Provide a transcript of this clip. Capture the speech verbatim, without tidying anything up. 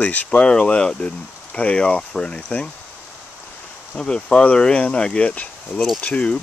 The spiral out didn't pay off for anything. A little bit farther in, I get a little tube.